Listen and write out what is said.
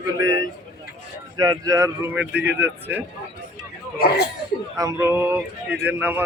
যার যার রুমের দিকে যাচ্ছে। তো আমরাও ঈদের নামাজ।